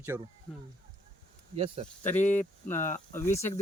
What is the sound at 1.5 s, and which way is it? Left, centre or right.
Speech, centre.